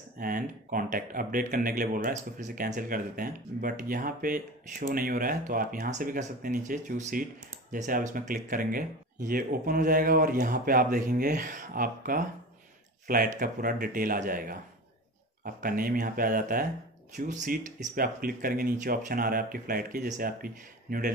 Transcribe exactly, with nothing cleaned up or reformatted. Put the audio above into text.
And contact update करने के लिए बोल रहा है, इसको फिर से कैंसिल कर देते हैं। बट यहाँ पे शो नहीं हो रहा है, तो आप यहाँ से भी कर सकते हैं। नीचे चूज सीट, जैसे आप इसमें क्लिक करेंगे ये ओपन हो जाएगा और यहाँ पे आप देखेंगे आपका फ़्लाइट का पूरा डिटेल आ जाएगा, आपका नेम यहाँ पे आ जाता है। चूज सीट, इस पर आप क्लिक करेंगे, नीचे ऑप्शन आ रहा है आपकी फ़्लाइट की, जैसे आपकी न्यू दिल्ली।